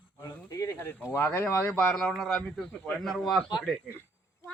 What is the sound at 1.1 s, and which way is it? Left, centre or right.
Speech, left.